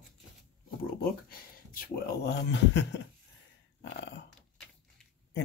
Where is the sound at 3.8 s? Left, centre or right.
Left.